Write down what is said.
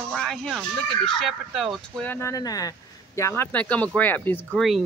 Right here. Look at the shepherd though, $12.99. Y'all, I think I'm gonna grab this green.